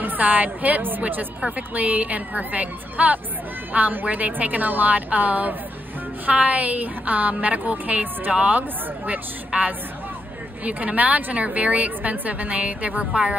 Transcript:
Alongside PIPS, which is Purrfectly Imperfect Pups, where they take in a lot of high medical case dogs, which, as you can imagine, are very expensive, and they require